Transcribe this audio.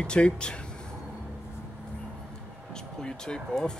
Taped. Just pull your tape off.